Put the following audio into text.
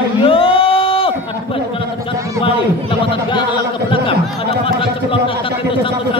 Yo, aduh, saudara terjadi kembali. Lewatan galang ke belakang. Ada pada ceplok angkat itu satu.